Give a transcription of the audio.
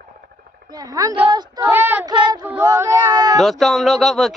हम दोस्तों खेत हो गया। दोस्तों हम लोग अब।